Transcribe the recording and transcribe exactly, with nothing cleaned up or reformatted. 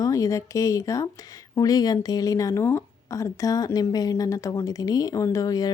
ಇದಕ್ಕೆ ಈಗ ಹುಳಿಗಂತೇಳಿ ನಾನು ಅರ್ಧ ನಿಂಬೆಹಣ್ಣನ್ನು ತೊಗೊಂಡಿದ್ದೀನಿ. ಒಂದು ಎರಡು.